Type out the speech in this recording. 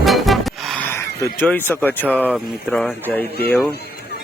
તો જોઈ શકો છો મિત્રો, જય દેવ.